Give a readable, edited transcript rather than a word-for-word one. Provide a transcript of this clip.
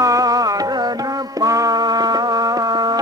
न।